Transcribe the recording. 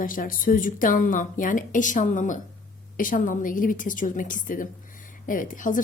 Arkadaşlar, sözcükte anlam, yani eş anlamı, eş anlamla ilgili bir test çözmek istedim. Evet, hazır.